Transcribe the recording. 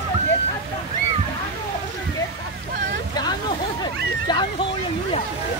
장어 오늘 누야.